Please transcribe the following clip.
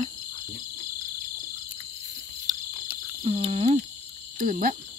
ตื่นเบิด